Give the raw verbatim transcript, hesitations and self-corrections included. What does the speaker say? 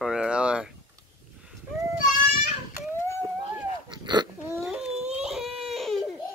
Rồi đâu à?